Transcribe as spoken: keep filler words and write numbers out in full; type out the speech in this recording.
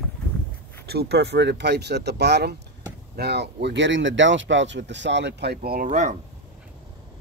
Two perforated pipes at the bottom. Now we're getting the downspouts with the solid pipe all around.